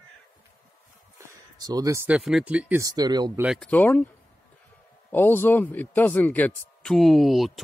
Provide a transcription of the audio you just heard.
So this definitely is the real blackthorn. Also, it doesn't get too